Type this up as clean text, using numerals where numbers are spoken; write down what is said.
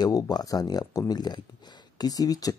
है वो आसानी आपको मिल जाएगी। किसी भी।